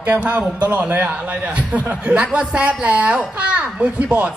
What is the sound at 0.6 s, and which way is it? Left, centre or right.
Speech, right.